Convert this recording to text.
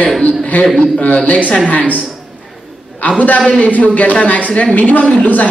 Legs and hands. Abu Dhabi, if you get an accident, minimum you lose a